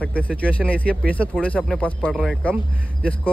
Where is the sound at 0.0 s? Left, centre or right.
Centre.